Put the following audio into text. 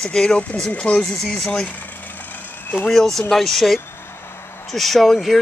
The gate opens and closes easily. The wheel's in nice shape. Just showing here.